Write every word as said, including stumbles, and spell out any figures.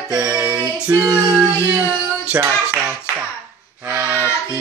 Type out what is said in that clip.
Birthday to you. Cha cha cha. Happy.